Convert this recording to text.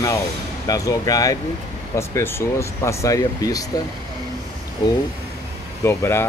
Da Zogaib, para as pessoas passarem a pista ou dobrar.